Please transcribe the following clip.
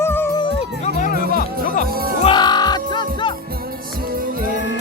여봐, 여봐, 여봐. 와, 진짜.